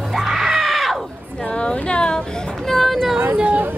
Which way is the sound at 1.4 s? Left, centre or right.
Left.